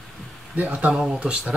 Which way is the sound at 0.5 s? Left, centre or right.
Right.